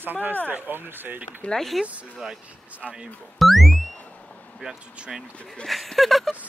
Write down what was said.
Sometimes the owner say You like him? It's like it's unable. We have to train with the field.